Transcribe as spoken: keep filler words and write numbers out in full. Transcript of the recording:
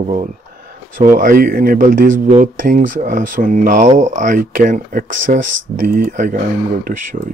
Goal. So I enable these both things. Uh, so now I can access the, I am going to show you.